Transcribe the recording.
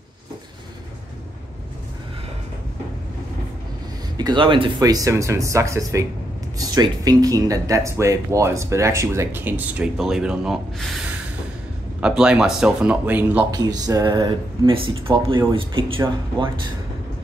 Because I went to 377 Sussex Street thinking that that's where it was, but it actually was at Kent Street, believe it or not. I blame myself for not reading Lockie's message properly or his picture right.